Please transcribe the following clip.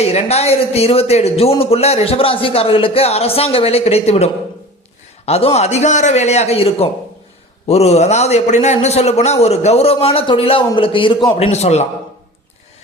2027 ஜூனுக்குள்ள ரிஷபராசிக்காரர்களுக்கு அரசாங்க வேலை கிடைத்துவிடும். அதுவும் அதிகார வேலையாக இருக்கும். அதாவது எப்படின்னா என்ன சொல்ல போனால் ஒரு கௌரவமான தொழிலாக உங்களுக்கு இருக்கும் அப்படின்னு சொல்லலாம்.